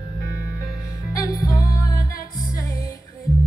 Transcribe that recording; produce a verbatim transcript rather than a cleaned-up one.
And for that sacred.